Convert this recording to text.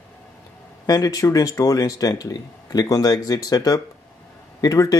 And it should install instantly. Click on the exit setup. It will take